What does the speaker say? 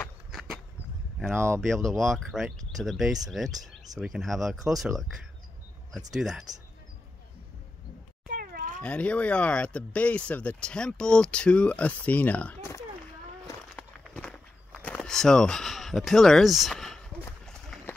And I'll be able to walk right to the base of it so we can have a closer look. Let's do that. And here we are at the base of the Temple to Athena. So the pillars